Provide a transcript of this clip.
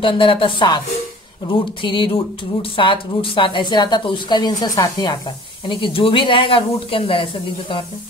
अंदर आता 7, √3 √7 √7 ऐसे रहता तो उसका भी आंसर 7 ही आता। यानी कि जो भी रहेगा रूट के अंदर, ऐसे लिख देता हूँ।